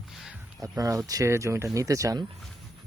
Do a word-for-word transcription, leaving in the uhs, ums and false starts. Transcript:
আপনারা হচ্ছে জমিটা নিতে চান।